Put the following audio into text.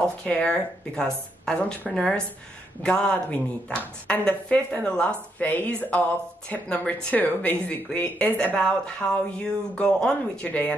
Self-care, because as entrepreneurs, God, we need that. And the fifth and the last phase of tip number 2, basically, is about how you go on with your day.